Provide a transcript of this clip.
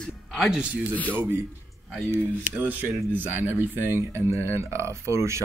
I just use Adobe. I use Illustrator to design everything, and then Photoshop.